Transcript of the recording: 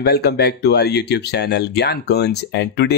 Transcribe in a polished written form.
Welcome back to our YouTube channel Gyankunj, and today